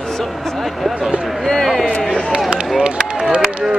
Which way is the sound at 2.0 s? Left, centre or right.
Centre.